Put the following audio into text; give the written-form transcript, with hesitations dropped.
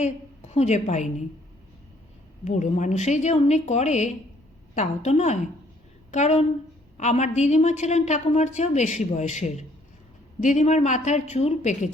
খুঁজে পাইনি। বুড়ো মানুষই যে অমনি করে তাও তো নয়, কারণ আমার দিদিমা ছিলেন ঠাকুমার চেয়েও বেশি বয়সের। দিদিমার মাথার চুল পেকে।